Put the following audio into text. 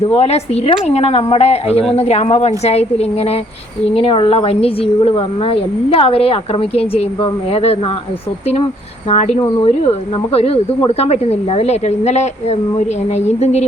ഇതുപോലെ സ്ഥിരം ഇങ്ങനെ നമ്മുടെ അയ്യങ്കുന്ന് ഗ്രാമപഞ്ചായത്തിൽ ഇങ്ങനെയുള്ള വന്യജീവികൾ വന്ന് എല്ലാവരെയും ആക്രമിക്കുകയും ചെയ്യുമ്പം ഏത് സ്വത്തിനും നാടിനും ഒന്നും നമുക്കൊരു ഇതും കൊടുക്കാൻ പറ്റുന്നില്ല. അതല്ലേ ഏറ്റവും ഇന്നലെ ഈന്തുങ്കിരി.